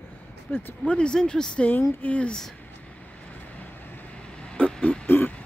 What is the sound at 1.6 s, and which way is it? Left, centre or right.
Speech, left.